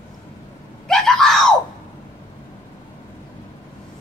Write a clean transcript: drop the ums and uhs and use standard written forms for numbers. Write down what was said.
Kangaroo!